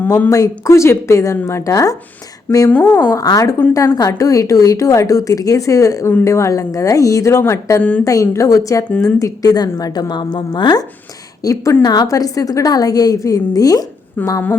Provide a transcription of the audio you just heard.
అమ్మమ్మ ఎక్కువ చెప్పేదన్నమాట. మేము ఆడుకుంటానికి అటు ఇటు ఇటు అటు తిరిగేసి ఉండేవాళ్ళం కదా, ఈదులో మట్టంతా ఇంట్లోకి వచ్చేస్తుందని తిట్టేదన్నమాట మా అమ్మమ్మ. ఇప్పుడు నా పరిస్థితి కూడా అలాగే అయిపోయింది. మా అమ్మమ్మ.